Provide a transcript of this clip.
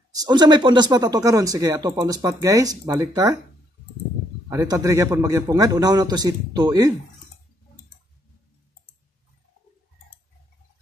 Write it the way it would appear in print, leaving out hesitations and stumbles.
Unsa may pa on the spot ato karon? Sige, ato pa on the spot guys. Balik ta. Ari ta diri gyapon magyapungad. Unahon nato si Tuig.